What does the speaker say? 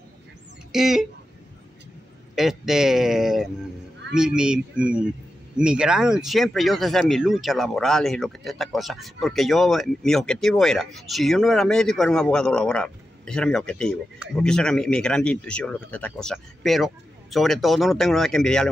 Y mi gran, siempre yo decía mis luchas laborales y lo que esta cosa, porque yo, mi objetivo era, si yo no era médico, era un abogado laboral. Ese era mi objetivo, porque esa era mi gran intuición, lo que esta cosa. Pero sobre todo no tengo nada que envidiarle.